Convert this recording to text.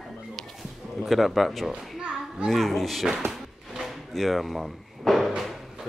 Look at that backdrop. Movie shit. Yeah, man.